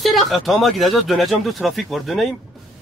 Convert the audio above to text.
Tamam gideceğiz, döneceğim, dur trafik var, döneyim.